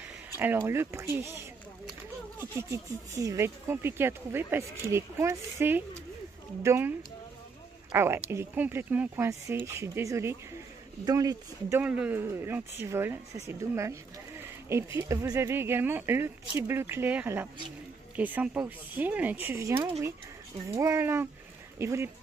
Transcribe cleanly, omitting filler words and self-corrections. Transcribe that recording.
Alors le prix, titi, va être compliqué à trouver parce qu'il est coincé dans... Ah ouais, il est complètement coincé, je suis désolée, dans l'antivol, ça c'est dommage. Et puis vous avez également le petit bleu clair là, qui est sympa aussi, mais tu viens, oui, voilà. Il voulait.